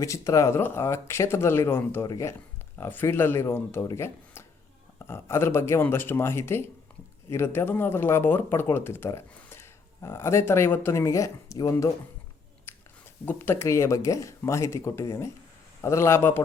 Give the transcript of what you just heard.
ವಿಚಿತ್ರ ಆದರೂ ಆ ಕ್ಷೇತ್ರದಲ್ಲಿರುವಂಥವ್ರಿಗೆ, ಆ ಫೀಲ್ಡಲ್ಲಿರುವಂಥವ್ರಿಗೆ ಅದ್ರ ಬಗ್ಗೆ ಒಂದಷ್ಟು ಮಾಹಿತಿ ಇರುತ್ತೆ. ಅದನ್ನು ಅದರ ಲಾಭ ಅವರು ಪಡ್ಕೊಳ್ತಿರ್ತಾರೆ. ಅದೇ ಥರ ಇವತ್ತು ನಿಮಗೆ ಈ ಒಂದು ಗುಪ್ತ ಕ್ರಿಯೆ ಬಗ್ಗೆ ಮಾಹಿತಿ ಕೊಟ್ಟಿದ್ದೀನಿ. ಅದರ ಲಾಭ.